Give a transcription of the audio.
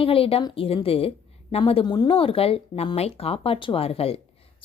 இருந்து நமது முன்னோர்கள் நம்மை காப்பாற்றுவார்கள்.